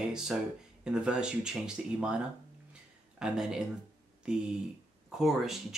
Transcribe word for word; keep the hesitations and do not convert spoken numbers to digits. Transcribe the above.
So in the verse you change to E minor, and then in the chorus you